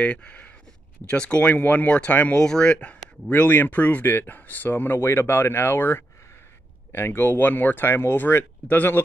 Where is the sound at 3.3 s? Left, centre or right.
Left.